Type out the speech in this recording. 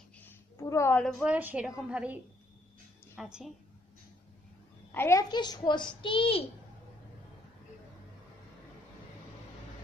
পুরো all over সেরকম ভাবেই আছে। আরে আজকে ষষ্ঠী।